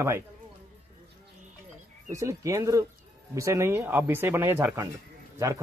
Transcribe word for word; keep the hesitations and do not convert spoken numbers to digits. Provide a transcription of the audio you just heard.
भाई। तो इसलिए केंद्र विषय नहीं है, आप विषय बनाइए झारखंड। झारखंड।